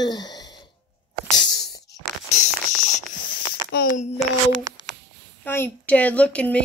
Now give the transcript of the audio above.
Oh no. I'm dead. Look at me.